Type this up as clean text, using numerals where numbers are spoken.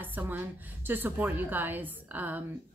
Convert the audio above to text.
Someone to support you guys.